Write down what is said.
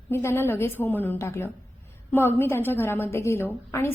मी त्यांना लगेच हो म्हणून टाकलं. मग मी त्यांच्या घरामध्ये गेलो आणि.